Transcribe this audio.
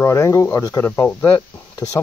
Right angle, I've just got to bolt that to something.